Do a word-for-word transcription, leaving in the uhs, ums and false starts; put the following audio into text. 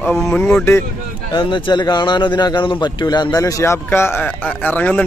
മുൻകൂട്ടി എന്ന് വെച്ചാൽ കാണാനോ ഇതിനാക്കാനൊന്നും പറ്റൂല. എന്തായാലും ഷിയാബ്ക്ക ഇറങ്ങുന്നുണ്ട്.